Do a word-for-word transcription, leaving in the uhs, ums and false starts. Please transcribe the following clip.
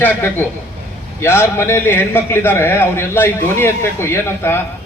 ಆಗ್ಬೇಕು. ಯಾರ ಮನೆಯಲ್ಲಿ ಹೆಣ್ಮಕ್ಳಿದ್ದಾರೆ, ಅವರೆಲ್ಲ ಈ ಧ್ವನಿ ಎತ್ತಬೇಕು. ಏನಂತ?